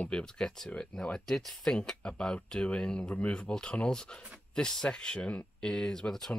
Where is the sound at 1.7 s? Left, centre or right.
Centre.